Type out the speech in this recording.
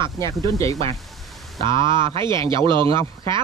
Nha cô chú anh chị các bạn. Đó, thấy vàng dậu lường không? Khá.